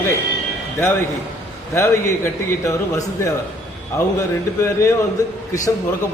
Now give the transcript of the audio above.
தேவகியை கட்டிக்கிட்டவர் வசுதேவர். அவங்க ரெண்டு பேரையும் வந்து கிருஷ்ணன் பிறக்க.